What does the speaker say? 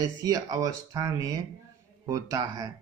गैसीय अवस्था में होता है।